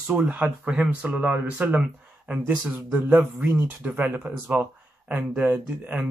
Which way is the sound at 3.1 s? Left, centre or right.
Right.